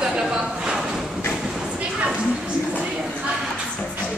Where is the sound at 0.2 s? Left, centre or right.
Centre.